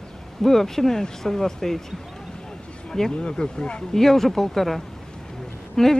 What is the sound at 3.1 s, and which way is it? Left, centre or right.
Speech, left.